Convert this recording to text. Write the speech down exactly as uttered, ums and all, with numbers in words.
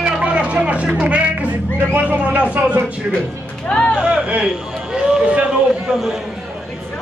Agora chama Chico Mendes, depois vou mandar só as antigas. Ei, você é novo também.